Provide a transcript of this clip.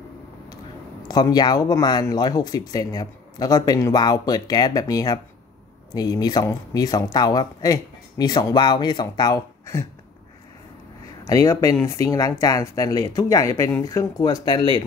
ความยาวก็ประมาณ 160 เซนครับ แล้วก็เป็นวาล์วเปิดแก๊สแบบนี้ครับ นี่มีสองเตาครับ เอ้ย มี2วาล์วไม่ใช่2เตา อันนี้ก็เป็นซิงค์ล้างจานสแตนเลส ทุกอย่างจะเป็นเครื่องครัวสแตนเลส